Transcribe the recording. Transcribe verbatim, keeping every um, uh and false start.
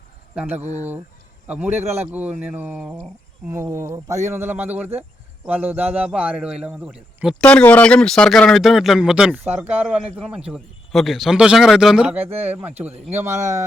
దాంట్లోకు ఆ మూడు ఎకరాలకు నేను మూ- పదిహేను వందల మంది కొడితే వాళ్ళు దాదాపు ఆరేడు వేల మంది కొట్టారు. మొత్తానికి ఓవరాల్గా మీకు సర్కార్ అనే విత్తనం ఇట్లా మొత్తానికి సర్కారు అనేది మంచిగా ఉంది. ఓకే, సంతోషంగా రైతులందరూ. నాకైతే మంచిగా ఉంది. ఇంకా మన.